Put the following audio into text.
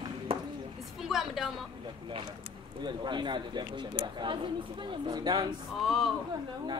Usifungue mdomo. Huyu alikuwa Dance. Oh. Na.